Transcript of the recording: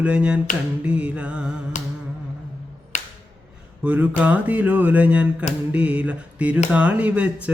ഞാൻ കണ്ടീല, ഒരു കാതിലോല ഞാൻ കണ്ടീല, തിരുതാളി വെച്ച.